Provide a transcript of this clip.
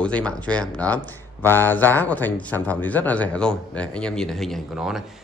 Dây mạng cho em đó. Và giá của thành sản phẩm thì rất là rẻ rồi. Đây anh em nhìn thấy hình ảnh của nó này.